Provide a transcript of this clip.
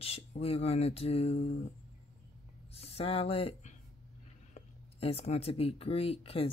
We're going to do salad. It's going to be Greek because